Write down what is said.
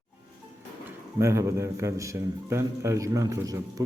Merhaba değerli kardeşlerim. Ben Ercüment Hoca.